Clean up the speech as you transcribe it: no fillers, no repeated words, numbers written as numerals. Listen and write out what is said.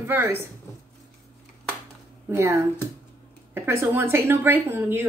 Reverse. Yeah. That person won't take no break from you.